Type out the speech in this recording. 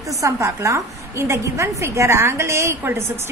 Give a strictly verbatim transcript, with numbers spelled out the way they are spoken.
Sum பார்க்கலாம். இந்த given figure angle A equal to sixty.